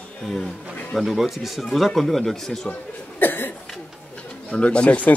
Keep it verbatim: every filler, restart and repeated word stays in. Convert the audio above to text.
Eh, bandeko bauti Kisenso, boza combien bandeko ya Kisenso? Bandeko ya Kisenso.